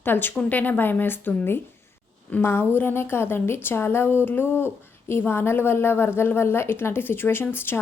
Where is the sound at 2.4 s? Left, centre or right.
Left.